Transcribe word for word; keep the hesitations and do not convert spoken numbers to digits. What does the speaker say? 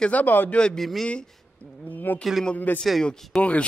Eza baaudio ebimi, mokili mobimba esi eyoki.